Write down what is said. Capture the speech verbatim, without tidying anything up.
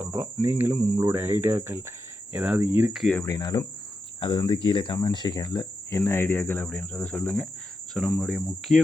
சொல்கிறோம். நீங்களும் உங்களுடைய ஐடியாக்கள் ஏதாவது இருக்குது அப்படின்னாலும் அதை வந்து கீழே கமெண்ட் செக்ஷனில் என்ன ஐடியாக்கள் அப்படின்றத சொல்லுங்கள். ஸோ நம்மளுடைய முக்கிய.